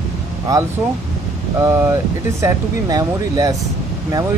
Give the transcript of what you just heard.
Also, it is said to be memoryless.